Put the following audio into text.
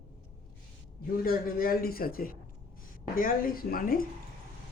ঝুলটা 42 আছে, 42 মানে।